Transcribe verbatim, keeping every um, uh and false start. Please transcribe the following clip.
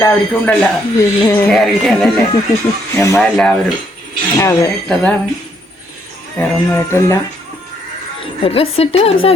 എല്ലാവർക്കും ഉണ്ടല്ലോ, കേരളീയതല്ലേ നമ്മളെല്ലാവരും. അതെ. ഇട്ടതാണ്, വേറെ ഒന്നുമായിട്ടല്ല. ഒരു ഡ്രസ് ഇട്ട് ഒരു.